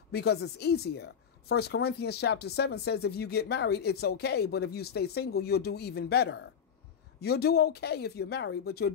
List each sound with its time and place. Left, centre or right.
0.1 s speech: left